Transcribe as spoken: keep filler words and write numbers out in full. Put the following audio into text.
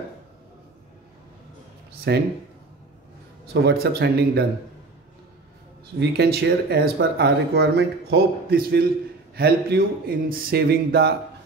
Send. So WhatsApp sending done. So we can share as per our requirement. Hope this will help you in saving the